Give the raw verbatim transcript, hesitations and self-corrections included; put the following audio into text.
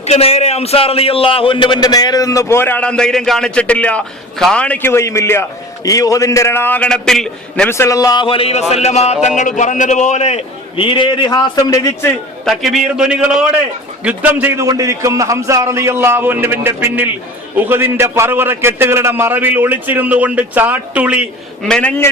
നേരെ ഹംസ റളിയല്ലാഹു അൻഹുവിന്റെ നേരെ നിന്ന് പോരാടാൻ ധൈര്യം കാണിച്ചിട്ടില്ല, കാണിക്കുകയുമില്ല. ഈ ഉഹദിന്റെ രണാങ്കണത്തിൽ നബി സല്ലല്ലാഹു അലൈഹി വസല്ലമ തങ്ങൾ പറഞ്ഞതുപോലെ വീരേതിഹാസം രചിച്ച് തക്ബീർ ധ്വനികളോടെ യുദ്ധം ചെയ്തുകൊണ്ടിരിക്കുന്ന ഹംസ റളിയല്ലാഹു അൻഹുവിന്റെ പിന്നിൽ ഉഹദിന്റെ പർവ്വതക്കെട്ടുകളുടെ മറവിൽ ഒളിച്ചിരുന്നു കൊണ്ട് ചാട്ടുളി മെനഞ്ഞ.